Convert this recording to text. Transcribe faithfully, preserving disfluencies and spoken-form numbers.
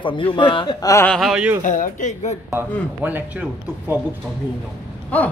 From you, ma. Ah, how are you? Okay, good. Uh, One lecturer who took four books from me, you know.